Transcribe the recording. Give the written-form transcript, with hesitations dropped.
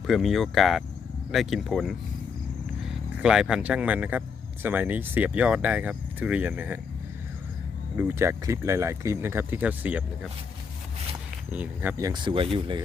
เพื่อมีโอกาสได้กินผล กลายพันธุ์ช่างมันนะครับ สมัยนี้เสียบยอดได้ครับทุเรียนนะฮะ ดูจากคลิปหลาย ๆ คลิปนะครับที่เขาเสียบนะครับ นี่นะครับยังสวยอยู่เลย